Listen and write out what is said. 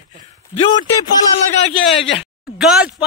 Beauty parlour लगा के guys.